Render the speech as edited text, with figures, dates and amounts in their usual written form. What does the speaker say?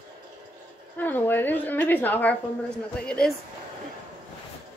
I don't know what it is. Maybe it's not a horror film, but it doesn't look like it is.